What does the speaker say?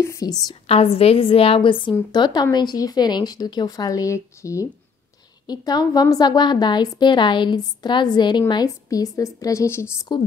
Difícil. Às vezes é algo assim totalmente diferente do que eu falei aqui. Então vamos aguardar, esperar eles trazerem mais pistas para a gente descobrir.